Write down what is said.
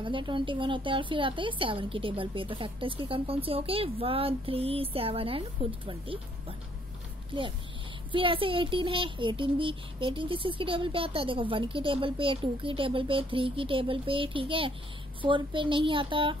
21 होता है, और फिर आता है 7 की टेबल पे। तो फैक्टर्स के कौन कौन से हो गए, 1, 3, 7 एंड खुद 21। क्लियर। फिर ऐसे 18 है, 18 भी, 18 किस किस की टेबल पे आता है, देखो 1 की टेबल पे, 2 की टेबल पे, 3 की टेबल पे, ठीक है, 4 पे नहीं आता।